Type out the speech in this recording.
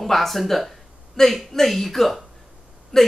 拔生的那一个。